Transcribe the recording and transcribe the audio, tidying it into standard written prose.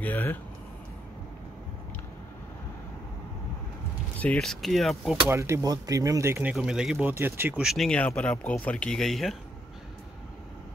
गया है। सीट्स की आपको क्वालिटी बहुत प्रीमियम देखने को मिलेगी, बहुत ही अच्छी कुशनिंग यहाँ पर आपको ऑफर की गई है।